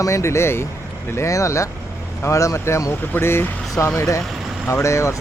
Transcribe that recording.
സമയം ഡിലേ ആയി. ഡിലേ ആയെന്നല്ല, നമ്മുടെ മറ്റേ മൂക്കിപ്പൊടി സ്വാമിയുടെ അവിടെ കുറച്ച്.